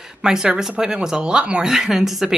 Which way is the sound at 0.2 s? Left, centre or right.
Centre.